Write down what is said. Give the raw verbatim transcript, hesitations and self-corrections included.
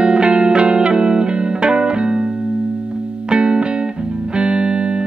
(no speech)